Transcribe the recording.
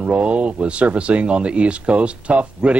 Roll was surfacing on the East Coast. Tough, gritty.